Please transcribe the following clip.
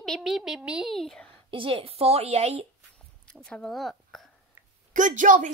Me, me, me, me. Is it 48? Let's have a look. Good job.